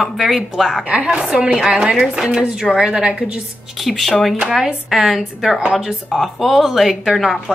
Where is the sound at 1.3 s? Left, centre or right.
Centre.